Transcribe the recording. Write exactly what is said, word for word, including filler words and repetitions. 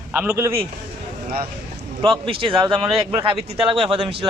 আমলকি লবি? না। টক মিষ্টি ঝাল ঝাল, মানে একবার খাবি তিতা লাগবে, এরপরে মিষ্টি।